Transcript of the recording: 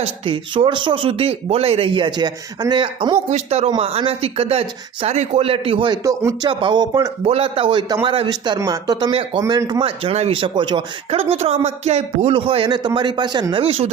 થી 1600 સુધી બોલાઈ રહ્યા છે અને અમુક વિસ્તારોમાં આનાથી કદાચ સારી ક્વોલિટી હોય તો ઊંચા ભાવો પણ બોલાતા હોય તમારા વિસ્તારમાં, તો તમે કોમેન્ટમાં જણાવી શકો છો. ખેડૂત મિત્રો, આમાં ક્યાંય ભૂલ હોય અને તમારી પાસે નવી સુધાર.